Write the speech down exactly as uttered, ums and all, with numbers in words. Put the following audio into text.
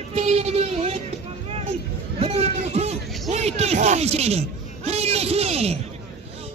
O'rtasida olishadi. Hamma ko'radi.